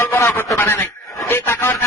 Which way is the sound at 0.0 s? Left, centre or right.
Left.